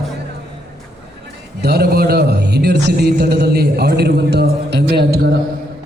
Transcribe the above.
Dharwad university ತಂಡದಲ್ಲಿ ಆಡಿರುವಂತಹ ಹೆಮ್ಮೆ ಆಟಗಾರ.